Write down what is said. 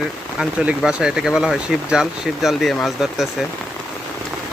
আঞ্চলিক ভাষায় এটাকে বলা হয় শিবজাল। শিবজাল দিয়ে মাছ ধরতেছে।